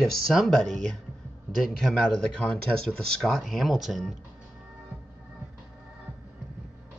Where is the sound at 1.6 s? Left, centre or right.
Centre.